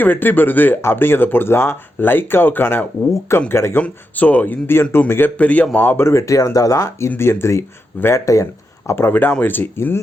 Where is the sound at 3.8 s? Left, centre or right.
Centre.